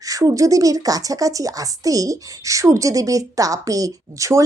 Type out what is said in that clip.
সূর্যদেবের কাছাকাছি আসতেই সূর্যদেবের তাপে ঝলসে।